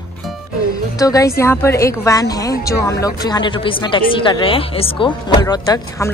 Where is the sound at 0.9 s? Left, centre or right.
Centre.